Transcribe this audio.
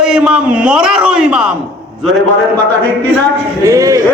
ইমাম, মরারও ইমাম। জোরে বলেন কথা ঠিক কিনা?